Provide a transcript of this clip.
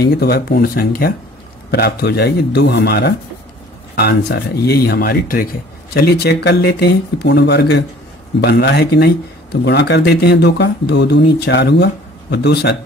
तो वह पूर्ण संख्या प्राप्त हो जाएगी। 2 हमारा आंसर है। यही हमारी ट्रिक है। चलिए चेक कर लेते हैं कि पूर्ण वर्ग बन रहा है कि नहीं। तो गुणा कर देते हैं 2 का, 2 दूनी 4 हुआ और 2 7।